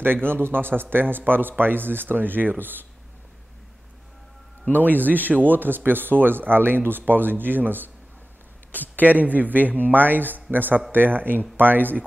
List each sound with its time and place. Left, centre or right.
0.0 s speech: right
4.7 s speech: right
8.7 s speech: left
9.0 s speech: right